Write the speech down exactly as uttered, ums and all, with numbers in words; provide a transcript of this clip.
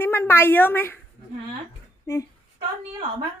นี่มันใบเยอะไหม ฮะ นี่ ต้นนี้เหรอมั่ง